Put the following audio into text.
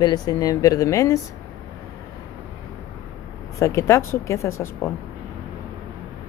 Είναι μπερδεμένες. Θα κοιτάξω και θα σας πω.